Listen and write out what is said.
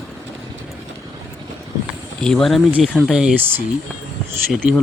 এবার আমি যেখানটায় এসেছি সেটি হলো।